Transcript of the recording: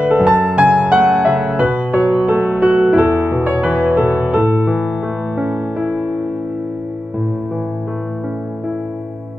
(no speech)